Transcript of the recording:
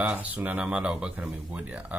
Sunana Malam Abubakar Mai Godiya.